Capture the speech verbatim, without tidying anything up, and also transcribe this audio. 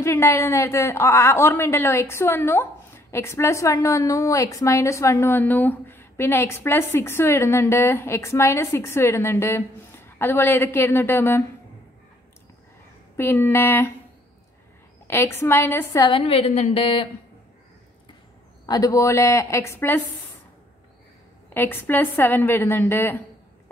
ഉണ്ടായിരുന്നു നേരത്തെ ഓർമ്മയുണ്ടല്ലോ. എക്സ് വന്നു, X plus one വന്നു, X minus one വന്നു, പിന്നെ X plus six വരുന്നുണ്ട്, X minus six വരുന്നുണ്ട്. അതുപോലെ ഏതൊക്കെയായിരുന്നു ടേം? പിന്നെ X minus seven വരുന്നുണ്ട്, അതുപോലെ x plus x plus seven വരുന്നുണ്ട്.